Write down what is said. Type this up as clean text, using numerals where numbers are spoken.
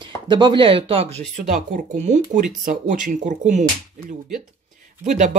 Добавляю также сюда куркуму. Курица очень куркуму любит. Вы